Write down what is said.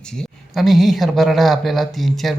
आणि ही हरभरा डाळ आपल्याला 3-4.